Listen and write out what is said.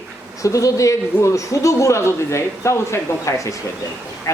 শুধু গুঁড়া যদি দেয় তাও সে একদম খায় শেষ করে দেয়।